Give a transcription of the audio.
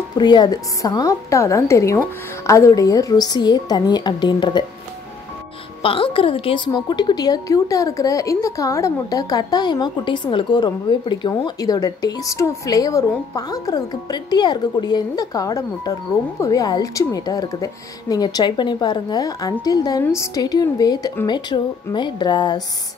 புரியாது, சாப்பிட்டா தான் தெரியும் அதோடைய ருசியே தனி அப்படின்றது. பார்க்குறதுக்கே சும்மா குட்டி குட்டியாக க்யூட்டாக இருக்கிற இந்த காடை முட்டை கட்டாயமாக குட்டீஸுங்களுக்கும் ரொம்பவே பிடிக்கும். இதோட டேஸ்ட்டும் ஃப்ளேவரும் பார்க்குறதுக்கு ப்ரெட்டியாக இருக்கக்கூடிய இந்த காடை முட்டை ரொம்பவே அல்டிமேட்டாக இருக்குது. நீங்கள் ட்ரை பண்ணி பாருங்கள். Until then stay tuned with Metro Madras.